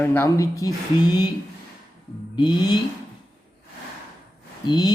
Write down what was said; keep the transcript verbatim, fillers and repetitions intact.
নাম দিচ্ছি C D E.